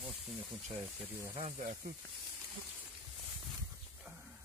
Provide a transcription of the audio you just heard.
Ось не кончається Ріо Гранде, а тут.